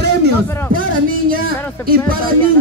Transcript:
Premios para niña y para niño.